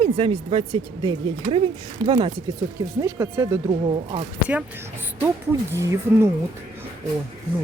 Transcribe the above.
Замість 29 гривень, 12% знижка, це до другого акція. 100 пудів нут. О, нут.